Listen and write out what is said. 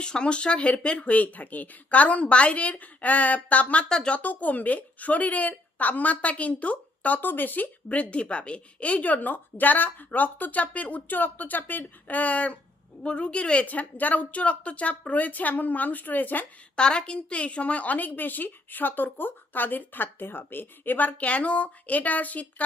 সমস্যার হেরফের হয়েই থাকে, কারণ বাইরের তাপমাত্রা যত কমবে শরীরের তাপমাত্রা কিন্তু তত বেশি বৃদ্ধি পাবে। এই জন্য যারা উচ্চ রক্তচাপের রুগী রয়েছেন, যারা উচ্চ রক্তচাপ রয়েছে এমন মানুষ রয়েছেন, তারা কিন্তু এই সময় অনেক বেশি সতর্ক তাদের থাকতে হবে। এবার কেন এটা শীতকাল?